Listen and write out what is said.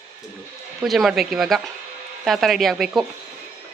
ಪೂಜೆ ಮಾಡ್ಬೇಕು ಇವಾಗ. ತಾತ ರೆಡಿ ಆಗಬೇಕು.